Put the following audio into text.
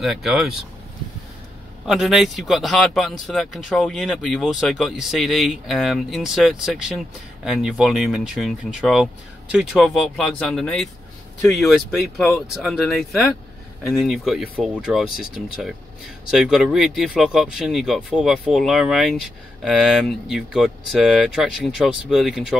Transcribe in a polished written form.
That goes. Underneath you've got the hard buttons for that control unit, but you've also got your CD insert section and your volume and tune control. Two 12-volt plugs underneath, two USB ports underneath that, and then you've got your four-wheel drive system too. So you've got a rear diff lock option, you've got 4x4 low range, you've got traction control, stability control.